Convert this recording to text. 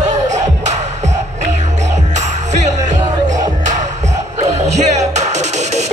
Feel it. Yeah.